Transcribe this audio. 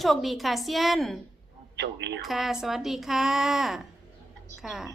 ชคดีค่ะเซียน โชคดี ค่ะ สวัสดีค่ะ ค่ะ